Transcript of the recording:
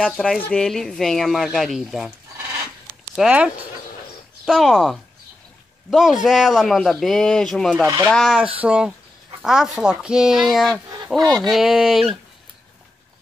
Atrás dele vem a Margarida, certo? Então, ó, Donzela manda beijo, manda abraço, a Floquinha, o rei.